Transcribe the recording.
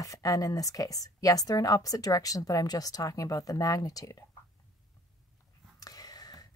Fn in this case. Yes, they're in opposite directions, but I'm just talking about the magnitude.